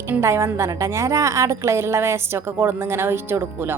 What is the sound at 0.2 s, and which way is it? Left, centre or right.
A woman's voice, right.